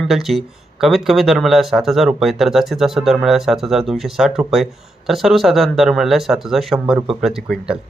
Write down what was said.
क्विंटलची कमीत कमी दर मिळाला 7,000 रुपये, तर जास्तीत जास्त दर मिळाला 7,260 रुपये, तर सर्वसाधारण दर मिळाला 7,100 रुपये प्रति क्विंटल.